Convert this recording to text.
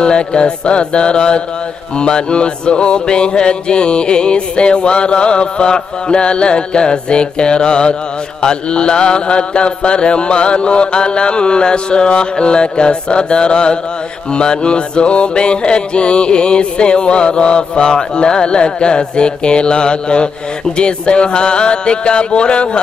Luck सदरक मंसूब है जी से वरफ़अना luck ज़िक्रक। अल्लाह का फरमानो अलम नशरह लक सदरक मंसूब है जी से वरफ़अना लक ज़िक्रक। जिस हाथ का बुरहान।